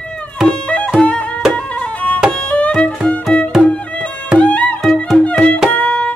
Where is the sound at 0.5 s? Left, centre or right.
Left.